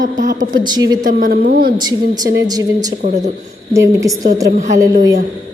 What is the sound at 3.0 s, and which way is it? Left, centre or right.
Speech, right.